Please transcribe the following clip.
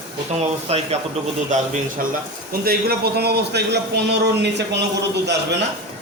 প্রথম অবস্থায় কতটুকু দুধ আসবে ইনশাল্লাহ। কিন্তু এইগুলো প্রথম অবস্থায় এগুলো 15-র নিচে কোনো গরু দুধ আসবে না।